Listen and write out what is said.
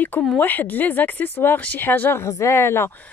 لكم واحد les accessoires، شي حاجة غزاله.